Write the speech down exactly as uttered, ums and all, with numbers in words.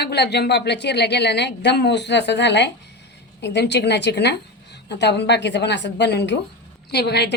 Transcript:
गुलाबजाम आपला चिरला गेला नाही, एकदम मऊसूद असा झाला आहे, एकदम चिकना चिकना. आता आपण बाकीचं पण असंच बनवून घेऊ. हे बघा, इथं.